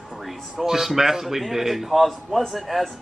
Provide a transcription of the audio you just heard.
3 storm, Just massively so the damage big. It caused wasn't as